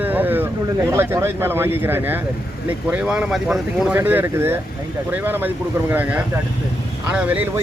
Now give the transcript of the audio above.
1 லட்சம் ரூபாய்க்கு மேலே வாங்கிக்கிறாங்க. இன்னைக்கு குறைவான மதிப்பு 3 சென்ட் தான் இருக்குது. குறைவான மதிப்பு கொடுக்குறோங்கிறாங்க. ஆனால் வெளியில் போய்.